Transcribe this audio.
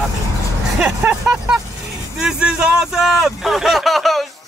This is awesome!